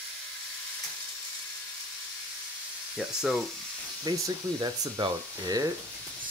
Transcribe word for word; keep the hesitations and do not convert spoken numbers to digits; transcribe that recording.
Yeah, so basically that's about it.